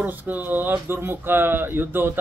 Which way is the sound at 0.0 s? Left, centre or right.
Right.